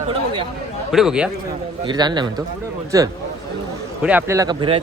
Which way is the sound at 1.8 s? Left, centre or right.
Centre.